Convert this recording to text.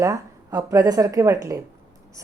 अपराध्यासारखे वाटले.